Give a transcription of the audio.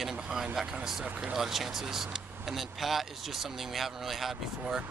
Get in behind, that kind of stuff, create a lot of chances. And then Pat is just something we haven't really had before.